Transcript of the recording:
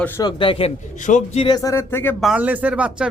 দর্শক দেখেন, সবজি রেসারের থেকে বার্লেসের বাচ্চা।